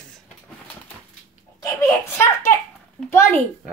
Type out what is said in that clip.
Give me a chocolate bunny.